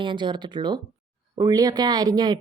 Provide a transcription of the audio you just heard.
ഞാൻ ചേർത്തിട്ടുള്ളൂ. ഉള്ളിയൊക്കെ അരിഞ്ഞാ.